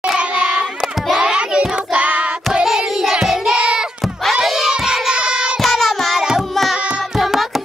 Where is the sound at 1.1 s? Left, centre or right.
Centre.